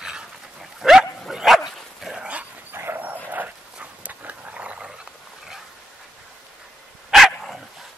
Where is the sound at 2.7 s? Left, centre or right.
Right; by 4.9 s centre.